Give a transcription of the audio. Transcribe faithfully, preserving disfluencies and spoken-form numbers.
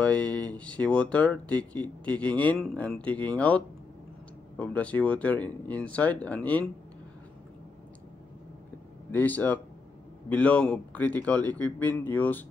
By seawater taking in and taking out of the seawater inside and in. These are belong of critical equipment used.